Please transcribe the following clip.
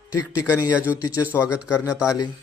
ठिकठिकाणी या ज्योतीचे स्वागत करण्यात आले.